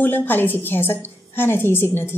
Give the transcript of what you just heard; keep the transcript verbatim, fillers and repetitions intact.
พูดเรื่อง palliative care สัก ห้า นาที สิบ นาที